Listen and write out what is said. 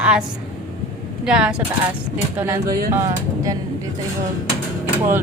Taas. Diyan sa taas. Dito lang. Yan ba yun? Oh, dyan, dito i-hold. I-fold.